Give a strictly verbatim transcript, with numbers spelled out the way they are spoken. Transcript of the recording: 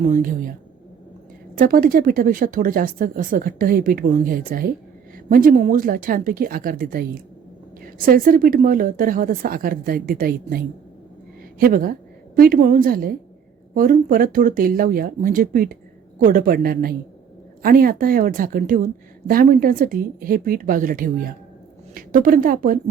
मळून घेऊया. चपातीच्या पिठापेक्षा थोडं जास्त असं घट्ट हे पीठ मळून घ्यायचं आहे, म्हणजे मोमोजला छानपैकी आकार देता येईल. सैलसर पीठ मळलं तर हवा तसा आकार देता देता येत नाही. हे बघा, पीठ मळून झालं आहे. वरून परत थोडं तेल लावूया, म्हणजे पीठ कोरडं पडणार नाही. आणि आता यावर झाकण ठेवून दहा मिनिटांसाठी हे पीठ बाजूला ठेवूया. तोपर्यंत आपण.